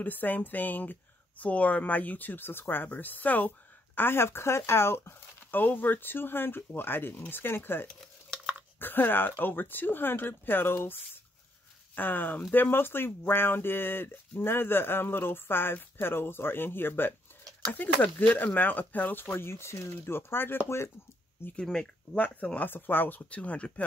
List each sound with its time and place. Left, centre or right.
0.0 s speech: left
5.5 s speech: left
17.7 s speech: left
19.3 s speech: left
21.5 s speech: centre
22.2 s speech: left
22.7 s speech: left
23.3 s speech: left